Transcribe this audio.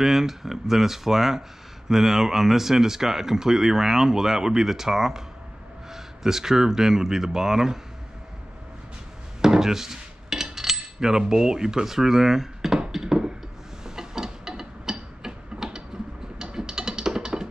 End, then it's flat. And then on this end it's got completely round. Well, that would be the top. This curved end would be the bottom. We just got a bolt you put through there.